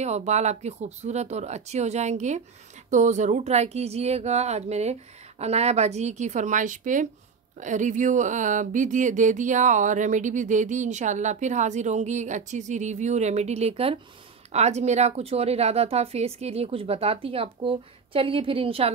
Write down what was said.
और बाल आपके खूबसूरत और अच्छे हो जाएंगे। तो ज़रूर ट्राई कीजिएगा। आज मैंने अनाया बाजी की फरमाइश पे रिव्यू भी दे दिया और रेमेडी भी दे दी। इंशाअल्लाह फिर हाज़िर होंगी अच्छी सी रिव्यू रेमेडी लेकर। आज मेरा कुछ और इरादा था, फेस के लिए कुछ बताती आपको। चलिए फिर इंशाअल्लाह।